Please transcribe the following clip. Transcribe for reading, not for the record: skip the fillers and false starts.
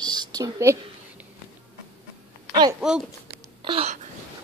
Stupid. Alright, well.